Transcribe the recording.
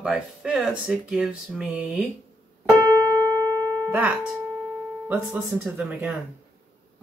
By fifths, it gives me that. Let's listen to them again.